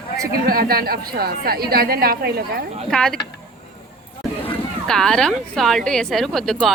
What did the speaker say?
Chicken దాని ఇది అదండి, ఆ ఫ్రైలోగా? కాదు, కారం సాల్ట్ వేసారు కొద్దిగా.